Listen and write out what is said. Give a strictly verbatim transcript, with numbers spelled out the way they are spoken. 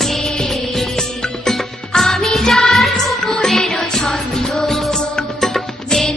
আমি যার নুপুরের ছন্দ।